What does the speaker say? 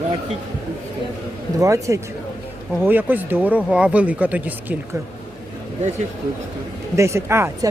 20. 20? Ого, якось дорого. А велика тоді скільки? 10 штук. 10. А, ця.